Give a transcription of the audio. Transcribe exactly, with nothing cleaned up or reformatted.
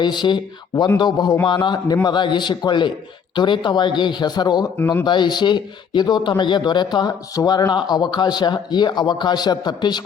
ಒಂದು ಬಹುಮಾನ ನಿಮ್ಮದಾಗಿಸಿಕೊಳ್ಳಿ. ತ್ವರಿತವಾಗಿ ಹೆಸರು ನೋಂದಾಯಿಸಿ. ಇದು ತಮಗೆ ದೊರೆತ ಸುವರ್ಣ ಅವಕಾಶ. ಈ ಅವಕಾಶ ತಪ್ಪಿಸಿ.